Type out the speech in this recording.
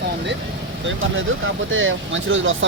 ఉంది. సో ఏం పర్లేదు, కాకపోతే మంచి రోజులు వస్తా.